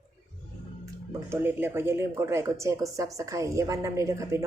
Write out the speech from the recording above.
เบิ่งตัวเลขแล้วก็อย่าลืมกดไลค์กดแชร์กดซับสไครบ์ยายวันนำเด้อค่ะพี่น้อง